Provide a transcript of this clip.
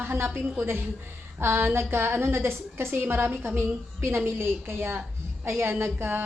Hanapin ko dahil nagka ano na kasi marami kaming pinamili, kaya ayan.